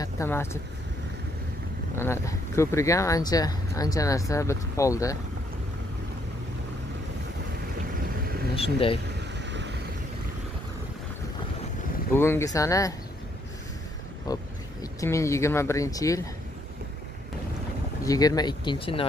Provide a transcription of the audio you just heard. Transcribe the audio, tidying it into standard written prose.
Katta masjid. Mana ko'prik ham ancha ancha narsa bitib qoldi. Mana shunday. Bugungi sana hop 2021-yil 22.